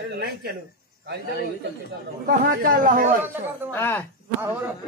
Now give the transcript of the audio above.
नहीं चलो। कहाँ चल रहा हो? अच्छा। हाँ।